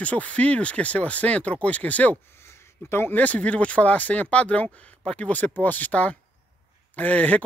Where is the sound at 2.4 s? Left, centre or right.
Left.